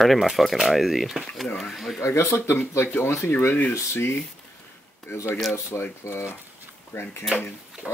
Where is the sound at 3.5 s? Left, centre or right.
Left.